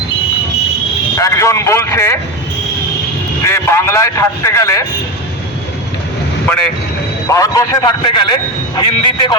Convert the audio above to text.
একজন বলছে যে বাংলায় থাকতে গেলে, মানে ভারতবর্ষে থাকতে গেলে হিন্দিতে।